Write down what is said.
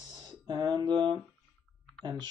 And